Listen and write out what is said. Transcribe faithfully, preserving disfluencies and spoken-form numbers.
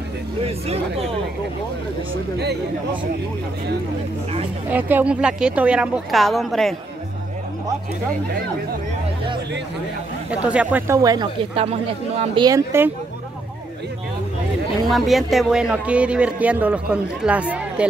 Es que un flaquito hubieran buscado, hombre. Esto se ha puesto bueno. Aquí estamos en un ambiente, en un ambiente bueno, aquí divirtiéndolos con las.